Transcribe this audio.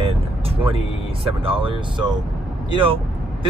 $27. So, you know, this